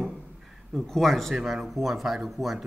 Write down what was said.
Core i7 တို့ Core i5 တို့ Core i3